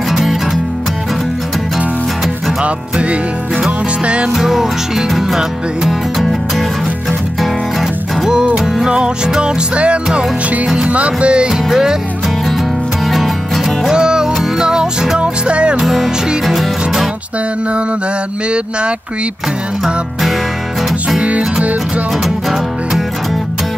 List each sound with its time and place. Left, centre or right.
0.1 s music: centre
2.6 s music: right
4.3 s music: centre
8.8 s music: right
11.5 s music: centre
13.1 s music: centre
13.9 s music: centre
15.8 s music: centre
19.8 s music: centre
21.2 s music: right
22.2 s music: centre